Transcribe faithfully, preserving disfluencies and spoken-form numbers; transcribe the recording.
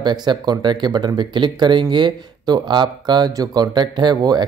Accept contract के button पे click करेंगे तो आपका जो कॉन्ट्रैक्ट है वो।